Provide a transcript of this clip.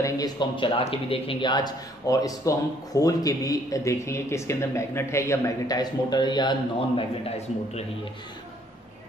करेंगे, इसको हम चला के भी देखेंगे आज, और इसको हम खोल के भी देखेंगे कि इसके अंदर मैग्नेट है या मैग्नेटाइज मोटर है या non magnetise motor है ये।